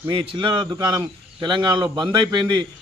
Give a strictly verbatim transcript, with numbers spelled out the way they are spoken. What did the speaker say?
మీ చిల్లర దుకాణం తెలంగాణలో బంద్ అయిపోయింది.